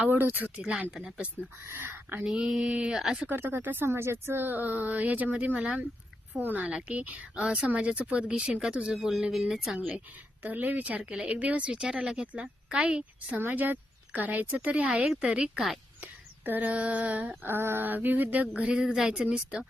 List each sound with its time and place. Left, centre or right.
0.1 s speech: right
0.4 s a woman's voice: centre
1.6 s speech: right
2.2 s a woman's voice: centre
3.2 s a woman's voice: right; by 9.7 s centre
10.4 s speech: right
11.7 s a woman's voice: centre
13.4 s a woman's voice: right; by 15.6 s centre
16.5 s speech: right
17.4 s speech: right
18.7 s a woman's voice: centre